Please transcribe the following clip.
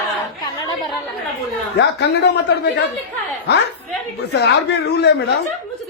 ಕನ್ನಡ ಬರಲ್ಲ. ಯಾ ಕನ್ನಡ ಮಾತಾಡ್ಬೇಕಾ? ಹಾ, RBI rule madam.